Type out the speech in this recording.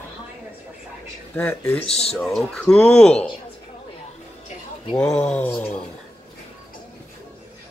That is so cool. Whoa.